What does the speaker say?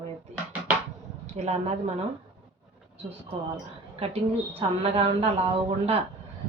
ఇలా అన్నది మనం చూసుకోవాలి. కటింగ్ సన్నగా ఉండా లావుగుండా.